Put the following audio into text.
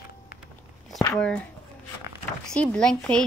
It's for, see, blank page.